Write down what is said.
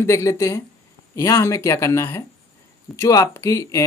देख लेते हैं यहाँ हमें क्या करना है। जो आपकी